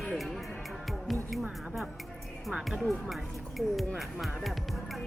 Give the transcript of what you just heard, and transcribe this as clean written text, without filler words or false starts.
ถึง มีอีหมาแบบหมากระดูกหมาที่โครงอ่ะหมาแบบ